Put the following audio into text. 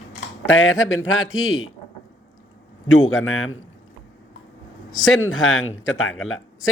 แต่ถ้าเป็นพระที่ อยู่กับน้ำ เส้นทางจะต่างกันละ